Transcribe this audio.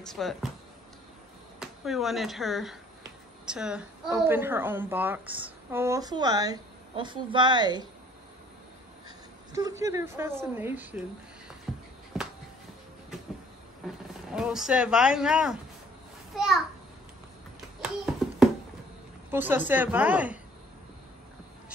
But we wanted her to open her own box. Oh, ofu ai. Ofu vai. Look at her fascination. Oh, se vai ngā. Pusa se vai.